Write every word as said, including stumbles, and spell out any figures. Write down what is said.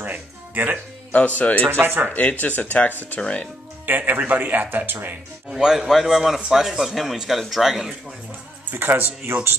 Terrain. Get it? Oh, so it just Turn by turn. It just attacks the terrain. And everybody at that terrain. Why, why do I want to flash flood him when he's got a dragon? Because you'll just